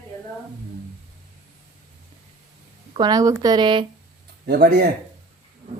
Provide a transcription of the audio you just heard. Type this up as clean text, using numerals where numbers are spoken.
कोणाक बघतो रे? हे पाटी ये.